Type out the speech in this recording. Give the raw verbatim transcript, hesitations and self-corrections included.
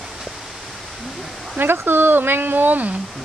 นั่นก็คือแมงมุม